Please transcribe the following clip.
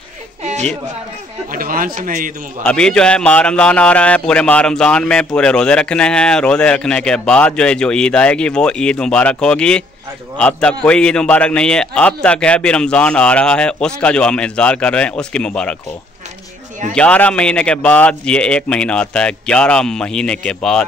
ये एडवांस में ईद मुबारक। अभी जो है माह रमज़ान आ रहा है, पूरे माह रमज़ान में पूरे रोज़े रखने हैं। रोज़े रखने के बाद जो है जो ईद आएगी वो ईद मुबारक होगी। अब तक कोई ईद मुबारक नहीं है, अब तक है अभी रमज़ान आ रहा है, उसका जो हम इंतज़ार कर रहे हैं उसकी मुबारक हो। 11 महीने के बाद ये एक महीना आता है, 11 महीने के बाद।